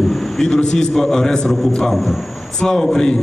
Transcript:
від російського агресора-окупанта. Слава Україні!